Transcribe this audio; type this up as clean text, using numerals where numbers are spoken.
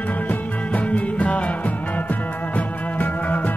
Apa?